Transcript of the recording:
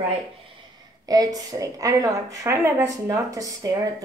Right. It's like, I don't know, I'm trying my best not to stare at the